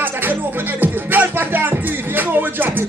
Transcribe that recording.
That you know for edit it. Pelpa Time TV, you know we drop it.